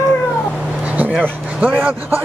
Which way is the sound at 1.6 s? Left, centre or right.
Right.